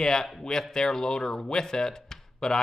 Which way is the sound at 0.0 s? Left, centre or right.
Centre.